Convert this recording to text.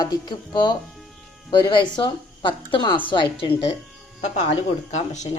അതിക്കിപ്പോൾ 1 വയസ്സോ 10 മാസവും ആയിട്ടുണ്ട്. ഇപ്പം പാല് കൊടുക്കാം. പക്ഷെ.